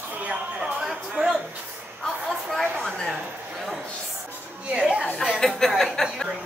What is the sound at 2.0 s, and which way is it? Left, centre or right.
Speech, centre.